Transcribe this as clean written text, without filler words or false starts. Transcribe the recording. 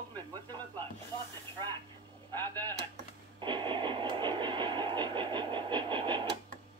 What's it look like? Off the track. How'd that happen?